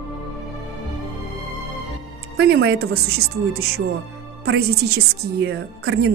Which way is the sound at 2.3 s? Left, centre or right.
Right.